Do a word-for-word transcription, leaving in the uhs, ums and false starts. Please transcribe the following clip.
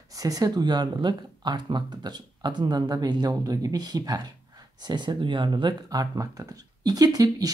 Sese duyarlılık artmaktadır. Adından da belli olduğu gibi hiper. Sese duyarlılık artmaktadır. İki tip.